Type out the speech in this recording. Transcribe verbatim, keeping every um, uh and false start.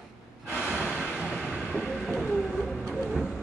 (no speech)